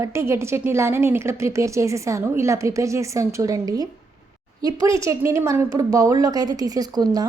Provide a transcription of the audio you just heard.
కాబట్టి గట్టి చట్నీలానే నేను ఇక్కడ ప్రిపేర్ చేసేసాను. ఇలా ప్రిపేర్ చేసాను చూడండి. ఇప్పుడు ఈ చట్నీని మనం ఇప్పుడు బౌల్లోకి అయితే తీసేసుకుందాం.